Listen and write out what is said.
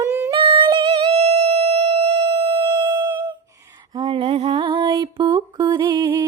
உன்னாலே அழகாய் பூக்குதே.